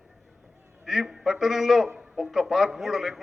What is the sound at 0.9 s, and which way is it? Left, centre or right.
A man's voice, centre.